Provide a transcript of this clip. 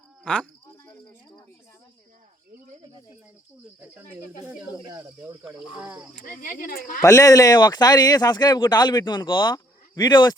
పర్లేదులే, ఒకసారి సబ్స్క్రైబ్ కొట్టి ఆలు పెట్టినాం అనుకో, వీడియో వస్తే.